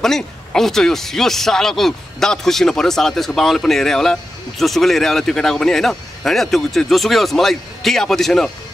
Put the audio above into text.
पनि आउँछ। यो सालाको दाँत खुसिन पर्यो साला। त्यसको बाबाले पनि हेरे होला, जोसुकैले हेरे होला त्यो केटाको पनि, होइन होइन, त्यो जोसुकै होस्, मलाई केही आपत्ति छैन।